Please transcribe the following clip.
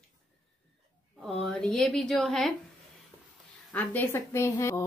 और ये भी जो है आप देख सकते हैं।